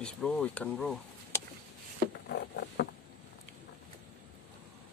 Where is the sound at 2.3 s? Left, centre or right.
Left.